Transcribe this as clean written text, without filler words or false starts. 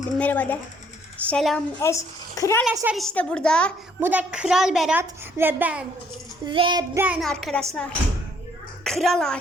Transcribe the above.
Merhaba de. Selam. Kral Eser işte burada. Bu da Kral Berat ve ben. Ve ben arkadaşlar. Kral.